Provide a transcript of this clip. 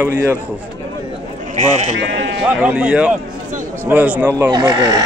حوليه الخوف تبارك الله، حوليه وازنه اللهم بارك.